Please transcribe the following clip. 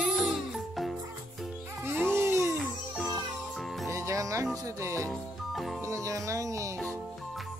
Jangan nangis, Adek. Bilang jangan nangis.